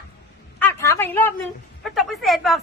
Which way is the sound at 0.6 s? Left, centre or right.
Centre.